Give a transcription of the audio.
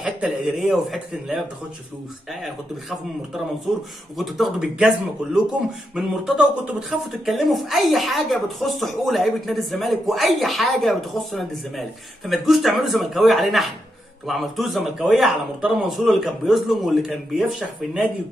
الحتة الإدارية وفي حتة ان اللعيبة ما بتاخدش فلوس. يعني كنتوا بتخافوا من مرتضى منصور وكنتوا بتاخدوا بالجزمه كلكم من مرتضى، وكنتوا بتخافوا تتكلموا في اي حاجة بتخص حقوق لعيبة نادي الزمالك واي حاجة بتخص نادي الزمالك، فما تجوش تعملوا زملكاويه علينا إحنا. انتوا ما عملتوش زملكاويه على مرتضى منصور اللي كان بيظلم واللي كان بيفشخ في النادي.